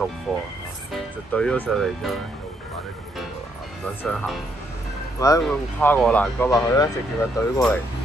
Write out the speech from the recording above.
貨，就懟咗上嚟之後咧，就擺喺咁樣度啦，唔撚傷客。或者會跨過欄杆落去咧，直接就懟過嚟。